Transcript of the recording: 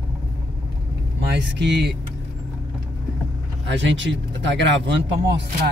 Mas que a gente tá gravando para mostrar.